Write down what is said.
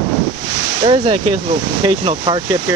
There is an occasional tar chip here.